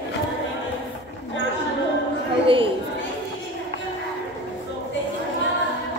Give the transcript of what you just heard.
Please.